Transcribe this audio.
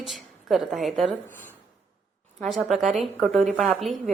करत आहे. तर अशा प्रकारे कटोरी पण आपली.